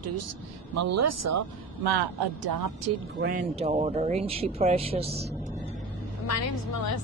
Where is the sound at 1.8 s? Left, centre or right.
Right.